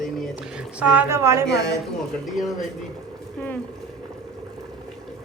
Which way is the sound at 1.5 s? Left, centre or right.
Left.